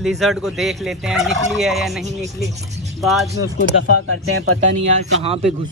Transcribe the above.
Lizard को देख लेते हैं निकली है या नहीं निकली, बाद में उसको दफ़ा करते हैं। पता नहीं यार कहाँ पे घुस।